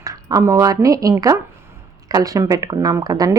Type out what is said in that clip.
అమ్మవారిని ఇంకా కలశం పెట్టుకున్నాం కదండి.